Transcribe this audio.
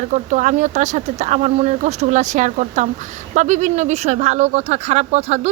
করতো, আমিও তার সাথে আমার মনের কষ্টগুলো শেয়ার করতাম, বা বিভিন্ন বিষয়, ভালো কথা খারাপ কথা।